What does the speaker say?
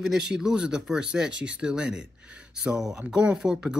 Even if she loses the first set, she's still in it. So I'm going for Pegula.